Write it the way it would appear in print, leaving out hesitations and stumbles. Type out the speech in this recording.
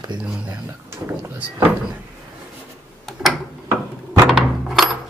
இது வந்து வேண்டாம், க்ளோஸ் பண்ணிட்டுங்க.